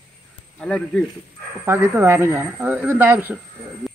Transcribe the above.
നല്ല രുചി കിട്ടും. പകുത്ത നാരങ്ങയാണ് അത് ഇതിന്റെ ആവശ്യം.